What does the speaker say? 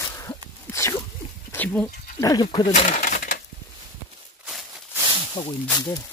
지금 지붕 낙엽 걷어내 하고 있는데.